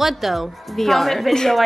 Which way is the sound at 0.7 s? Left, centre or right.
Centre.